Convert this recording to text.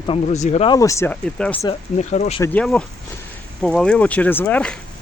Там розігралося, і те все нехороше діло повалило через верх.